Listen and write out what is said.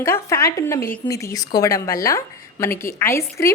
ఇంకా ఫ్యాట్ ఉన్న మిల్క్ని తీసుకోవడం వల్ల మనకి ఐస్ క్రీమ్.